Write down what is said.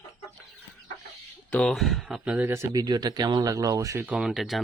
তো আপনাদের কাছে ভিডিওটা কেমন লাগলো অবশ্যই কমেন্টে জানাবেন।